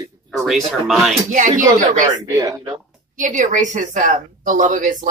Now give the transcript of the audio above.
Erase her mind. Yeah, he had to erase. Garden, you know? He had to erase his the love of his life.